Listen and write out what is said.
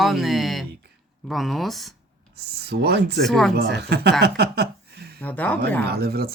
Bonus. Słońce, chyba. Słońce to tak. No dobra. Fajne, ale wracamy.